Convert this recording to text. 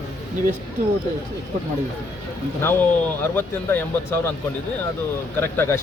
ನೀವೆಷ್ಟು vote expect ಮಾಡಿದ್ರಿ sir? ನಾವು 60ರಿಂದ 80 ಸಾವಿರ ಅಂದ್ಕೊಂಡಿದ್ವಿ. ಅದು ಕರೆಕ್ಟಾಗಿ.